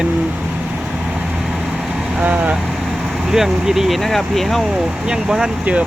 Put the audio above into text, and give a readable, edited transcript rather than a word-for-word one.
เรื่องที่ดีนะครับ ที่เฮายังบ่ทันเจอ